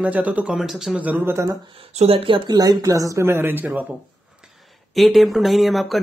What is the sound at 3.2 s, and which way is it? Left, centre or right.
Speech, right.